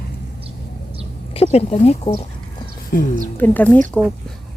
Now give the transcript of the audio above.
คือเป็นตะมีกบ เป็นตะมีกบ